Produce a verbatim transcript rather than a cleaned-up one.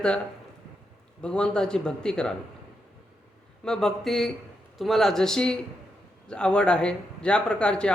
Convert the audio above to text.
तर भगवंताची भक्ती करावी. मग भक्ती तुम्हाला जशी आवड आहे, ज्या प्रकारची.